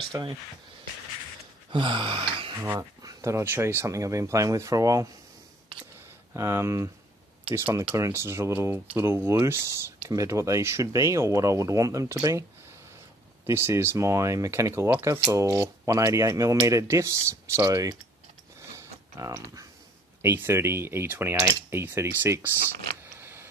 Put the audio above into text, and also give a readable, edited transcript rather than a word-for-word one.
Right, thought I'd show you something I've been playing with for a while. This one, the clearances are a little loose compared to what they should be or what I would want them to be. This is my mechanical locker for 188mm diffs, so E30, E28, E36.